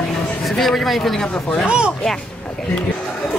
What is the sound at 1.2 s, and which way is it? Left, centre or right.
Speech, left.